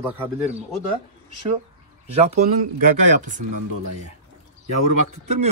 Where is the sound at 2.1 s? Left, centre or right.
Centre.